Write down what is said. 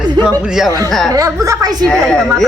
তোমাক বুঝি যাবে না। হ্যাঁ, বুঝা পাইছি। হ্যাঁ।